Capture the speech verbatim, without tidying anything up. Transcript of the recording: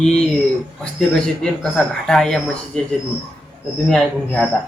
की फसते कसे ते आणि कसा घाटा आहे या म्हशीच्या याच्यातनी, तर तुम्ही ऐकून घ्या आता.